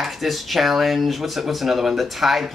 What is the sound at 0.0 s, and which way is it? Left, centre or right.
Speech, centre.